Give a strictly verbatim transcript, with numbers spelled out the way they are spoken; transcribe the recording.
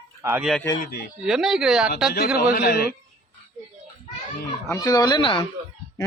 आगी असेल ती. ये ना इकडे, आत्ताच तिकडे बसले तू. आमच्या जवळ ये ना.